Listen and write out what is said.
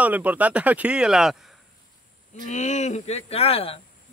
Lo importante es aquí la... ¡Qué cara!